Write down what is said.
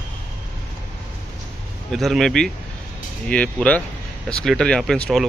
इधर में भी ये पूरा एस्केलेटर यहाँ पे इंस्टॉल हो।